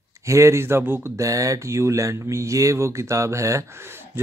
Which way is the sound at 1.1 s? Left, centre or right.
Right.